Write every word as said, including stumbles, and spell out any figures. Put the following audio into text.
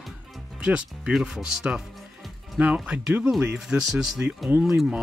Just beautiful stuff. Now, I do believe this is the only model.